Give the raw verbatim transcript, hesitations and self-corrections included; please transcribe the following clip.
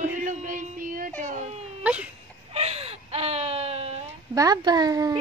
Bye-bye.